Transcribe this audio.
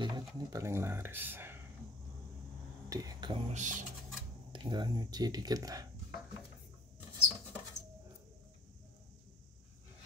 Lihat ini paling laris di e-commerce, tinggal nyuci dikit lah.